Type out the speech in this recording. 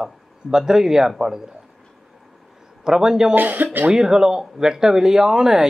பத்ரகிரியார் பாடுகிறார். பிரபஞ்சமும் உயிர்களும் வெட்ட வெளியான